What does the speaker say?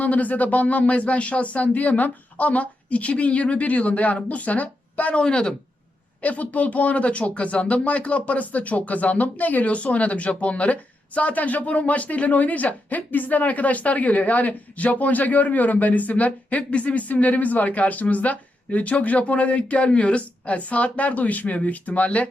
Banlanırız ya da banlanmayız ben şahsen diyemem. Ama 2021 yılında, yani bu sene ben oynadım. E-futbol puanı da çok kazandım. MyClub parası da çok kazandım. Ne geliyorsa oynadım Japonları. Zaten Japon'un maç değillerini oynayınca hep bizden arkadaşlar geliyor. Yani Japonca görmüyorum ben isimler. Hep bizim isimlerimiz var karşımızda. Çok Japon'a denk gelmiyoruz. Yani saatler de uyuşmuyor büyük ihtimalle.